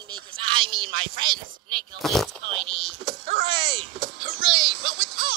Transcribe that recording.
Makers, I mean my friends, Nickel and Coiny. Hooray! Hooray, but with all